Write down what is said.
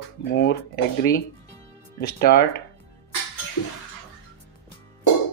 More, agree, start.